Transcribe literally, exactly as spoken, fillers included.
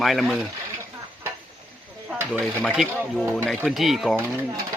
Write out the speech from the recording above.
ไม้ละมือ โดยสมาชิกอยู่ในพื้นที่ของ